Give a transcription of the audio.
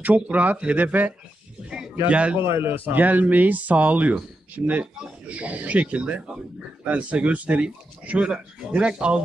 Çok rahat hedefe Kolaylığı sağlıyor. Gelmeyi sağlıyor. Şimdi şu şekilde ben size göstereyim. Şöyle direkt.